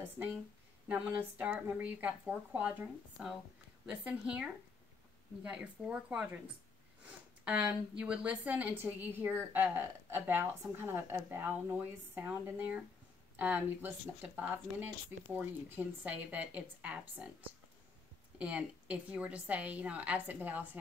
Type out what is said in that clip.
Listening. Now I'm going to start. Remember, you've got 4 quadrants. So listen here. You got your 4 quadrants. You would listen until you hear about some kind of a bowel noise sound in there. You'd listen up to 5 minutes before you can say that it's absent. And if you were to say, you know, absent bowel